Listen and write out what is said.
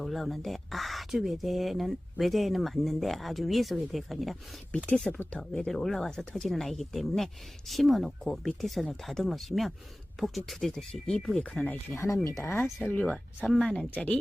올라오는데 아주 외대는 맞는데 아주 위에서 외대가 아니라 밑에서부터 외대로 올라와서 터지는 아이기 때문에 심어놓고 밑에선을 다듬으시면 폭죽 터지듯이 이쁘게 크는 아이 중에 하나입니다. 설류화 3만원짜리.